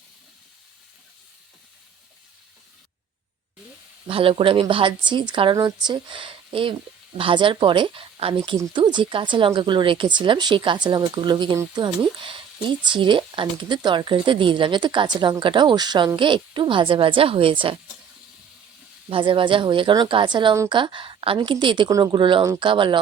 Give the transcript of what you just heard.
ভালো করে আমি ভাজছি, কারণ হচ্ছে এই ভাজার পরে আমি কিন্তু যে কাঁচা লঙ্কাগুলো রেখেছিলাম সেই কাঁচা লঙ্কাগুলোকে কিন্তু আমি এই চিড়ে আমি কিন্তু তরকারিতে দিয়ে দিলাম, যাতে কাঁচা লঙ্কাটাও ওর সঙ্গে একটু ভাজা ভাজা হয়ে যায়, ভাজা ভাজা হয়ে যায়। কারণ কাঁচা লঙ্কা আমি কিন্তু এতে কোনো গুঁড়ো লঙ্কা বা